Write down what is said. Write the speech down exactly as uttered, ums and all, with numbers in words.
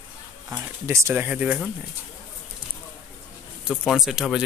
আর ড্রেসটা দেখা দিবে এখন। তো ফ্রন্ট সাইডটা হবে।